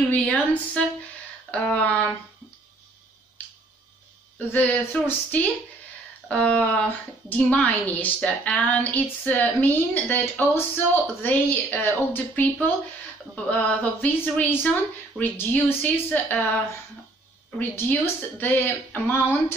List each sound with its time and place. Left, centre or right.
0.1 s a woman's voice: centre
4.5 s a woman's voice: left
17.6 s a woman's voice: left